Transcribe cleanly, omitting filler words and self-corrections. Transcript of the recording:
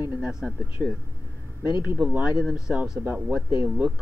And that's not the truth. Many people lie to themselves about what they look